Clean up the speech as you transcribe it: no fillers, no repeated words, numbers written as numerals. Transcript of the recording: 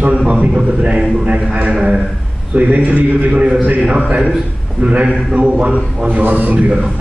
On bumping up the brand to rank higher and higher. So eventually, if you click on your website enough times, you'll rank number 1 on your computer.